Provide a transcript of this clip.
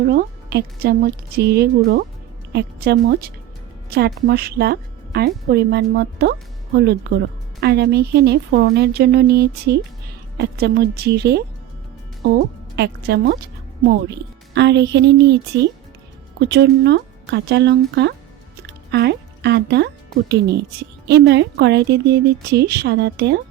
গুঁড়ো, 1 চামচ জিরে গুঁড়ো, 1 চামচ চাট মশলা আর পরিমাণ মতো হলুদ গুঁড়ো। আর আমি এখানে ফোড়নের জন্য নিয়েছি 1 চামচ জিরে ও 1 চামচ মৌরি। আর এখানে নিয়েছি কুচনো কাঁচা লঙ্কা আর আদা কুটে নিয়েছি। এবার কড়াইতে দিয়ে দিচ্ছি সাদা তেল।